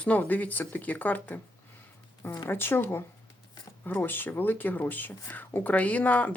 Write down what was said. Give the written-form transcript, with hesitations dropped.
Знов дивіться такі карти. А чого? Гроші, великі гроші. Україна.